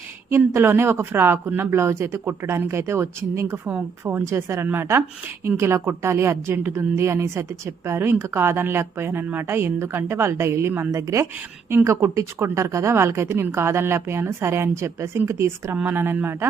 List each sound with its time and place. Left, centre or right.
0.3 s a woman's voice: right
15.7 s speech: right